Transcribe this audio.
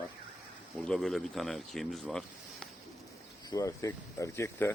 Burada böyle bir tane erkeğimiz var. Şu erkek de.